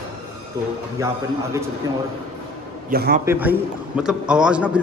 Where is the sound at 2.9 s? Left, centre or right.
Right.